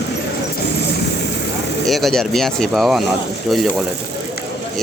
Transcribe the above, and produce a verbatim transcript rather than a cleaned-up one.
એક હજાર બ્યાસી ભાવ આનો, જોઈ લો ક્વોલિટી.